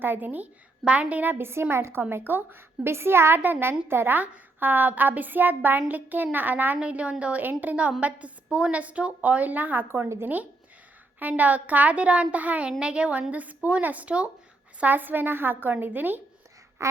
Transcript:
ಇದ್ದೀನಿ. ಬಾಣಲಿನ ಬಿಸಿ ಮಾಡ್ಕೊಬೇಕು. ಬಿಸಿ ಆದ ನಂತರ ಆ ಬಿಸಿಯಾದ ಬಾಣಲಿಕ್ಕೆ ನಾನು ಇಲ್ಲಿ ಒಂದು 8ರಿಂದ 9 ಸ್ಪೂನಷ್ಟು ಆಯಿಲ್ನ ಹಾಕ್ಕೊಂಡಿದ್ದೀನಿ. ಆ್ಯಂಡ್ ಕಾದಿರೋ ಅಂತಹ ಎಣ್ಣೆಗೆ 1 ಸ್ಪೂನಷ್ಟು ಸಾಸಿವೆನ ಹಾಕ್ಕೊಂಡಿದ್ದೀನಿ.